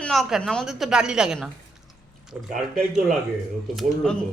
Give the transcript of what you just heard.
নাও কেন, আমাদের তো ডালই লাগে না। ও ডালটাই তো লাগে, ও তো বললো তো।